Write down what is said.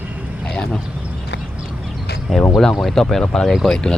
Ayan o. Ewan ko lang kung ito, pero palagay ko ito na.